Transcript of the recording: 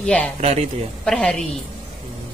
Iya. Per hari itu ya? Per hari.